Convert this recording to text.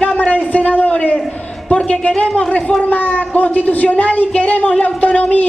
Cámara de Senadores, porque queremos reforma constitucional y queremos la autonomía.